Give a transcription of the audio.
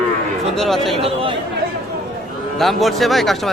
সুন্দর বাচ্চা কিন্তু। দাম বলছে ভাই কাস্টমার?